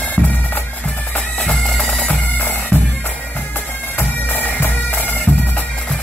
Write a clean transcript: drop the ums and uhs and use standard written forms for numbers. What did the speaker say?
(no speech)